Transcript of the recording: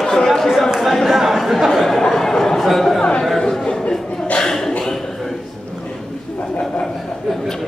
She's upside down.